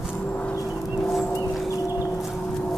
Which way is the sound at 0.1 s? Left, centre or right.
Left.